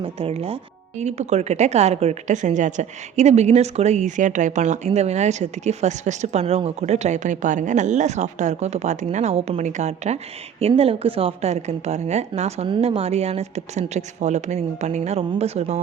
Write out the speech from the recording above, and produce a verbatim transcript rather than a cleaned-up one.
மெத்தடில் இனிப்பு கொழுக்கட்டை, கார கொழுக்கட்டை செஞ்சாச்சு. இது பிகினர்ஸ் கூட ஈஸியாக ட்ரை பண்ணலாம். இந்த விநாயகர் சதுர்த்திக்கு ஃபஸ்ட் ஃபஸ்ட்டு பண்ணுறவங்க கூட ட்ரை பண்ணி பாருங்கள். நல்லா சாஃப்டாக இருக்கும். இப்போ பார்த்தீங்கன்னா நான் ஓப்பன் பண்ணி காட்டுறேன், எந்த அளவுக்கு சாஃப்டாக இருக்குன்னு பாருங்கள். நான் சொன்ன மாதிரியான tips and tricks follow பண்ணி நீங்கள் பண்ணிங்கன்னா ரொம்ப சுலபமாக.